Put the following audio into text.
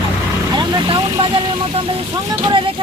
আর আমরা টাউন বাজারের মতো আমরা সঙ্গে করে রেখে।